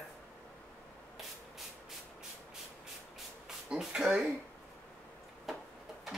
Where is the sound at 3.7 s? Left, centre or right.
Centre.